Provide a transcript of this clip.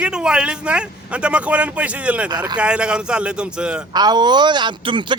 वाढलीच नाही आणि त्या मकवाल्याने पैसे दिले नाहीत. अरे काय लगावून चाललंय तुमचं? अहो, तुमचं.